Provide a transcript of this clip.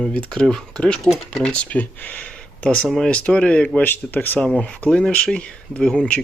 Відкрив кришку, в принципі, та сама історія, як бачите, так само вклинивший, двигунчик.